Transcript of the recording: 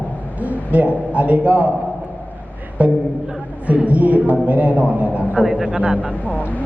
เนี่ย อันนี้ก็ เป็น สิ่งที่มันไม่แน่นอนในอนาคต อะไรจะขนาดนั้นพร้อม